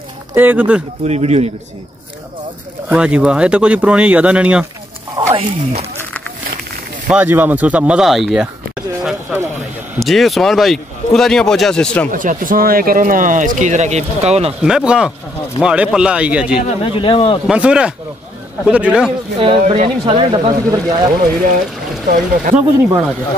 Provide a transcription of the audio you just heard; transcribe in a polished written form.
اے کدھر؟ پوری ویڈیو نہیں کرسی۔ واہ جی واہ، اے تو کچھ پرانیاں یاداں ننیاں۔ واہ جی واہ منصور صاحب، مزہ آئی گیا۔ جی عثمان بھائی، کتھا جیاں پہنچا سسٹم؟ اچھا، تساں اے کرو نا، اس کی ذرا کی پکاؤ نا۔ میں پکاں؟ ماڑے پلہ آئی گیا جی۔ میں جلیا واں۔ منصور ہے؟ کدھر جلیا؟ بریانی مسالے نا ڈبہ سی، کدھر گیا؟ تساں کچھ نہیں بانا اج۔